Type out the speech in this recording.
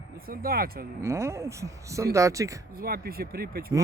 No sandacza, no. No, sandaczyk. Złapie się Prypeć.